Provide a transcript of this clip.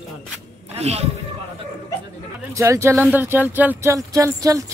चल चल अंदर चल चल चल चल चल।